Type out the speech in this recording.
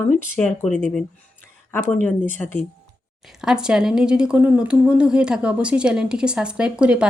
Comment, share করে দেবেন আপনজনদের সাথে। আর চ্যানেলে যদি কোনো নতুন বন্ধু হয়ে থাকে, অবশ্যই চ্যানেলটিকে সাবস্ক্রাইব করে।